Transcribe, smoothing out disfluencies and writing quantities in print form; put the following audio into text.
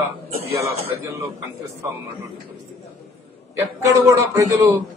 ఇలా ప్రజల్లో కనిపిస్తా ఉన్నటువంటి పరిస్థితి. ఎక్కడ కూడా ప్రజలు.